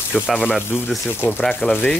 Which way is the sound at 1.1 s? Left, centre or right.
Left.